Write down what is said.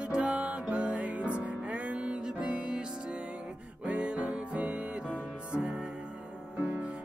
The dog bites and the bee sting when I'm feeling sad.